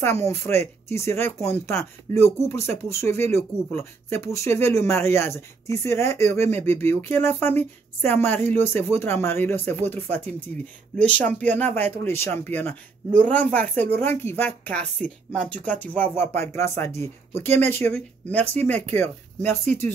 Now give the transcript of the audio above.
Ça, mon frère, tu serais content. Le couple, c'est pour sauver le couple. C'est pour sauver le mariage. Tu serais heureux, mes bébés. Ok, la famille? C'est Amarilo, c'est votre Amarilo, c'est votre Fatim TV. Le championnat va être le championnat. Le rang va, c'est le rang qui va casser. Mais en tout cas, tu vas voir par grâce à Dieu. Ok, mes chéris? Merci, mes cœurs. Merci toujours.